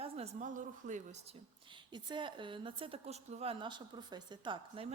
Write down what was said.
З малорухливістю. І на це також впливає наша професія. Так,